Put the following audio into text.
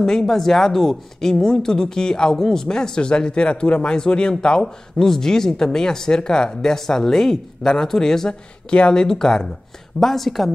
Também baseado em muito do que alguns mestres da literatura mais oriental nos dizem também acerca dessa lei da natureza, que é a lei do karma. Basicamente,